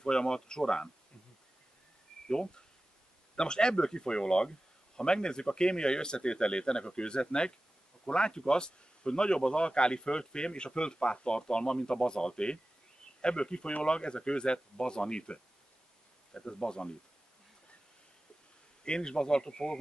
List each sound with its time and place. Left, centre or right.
0.0 s speech: centre
2.2 s speech: left
18.9 s speech: left